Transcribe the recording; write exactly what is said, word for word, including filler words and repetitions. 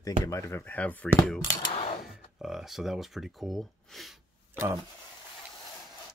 Think it might have, have for you. Uh, so that was pretty cool. Um,